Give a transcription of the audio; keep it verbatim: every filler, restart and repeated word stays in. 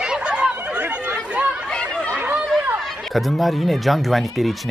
Kadınlar yine can güvenlikleri için.